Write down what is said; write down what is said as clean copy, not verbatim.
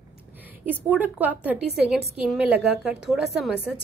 इस प्रोडक्ट को आप 30 सेकेंड स्किन में लगाकर थोड़ा सा मसाज।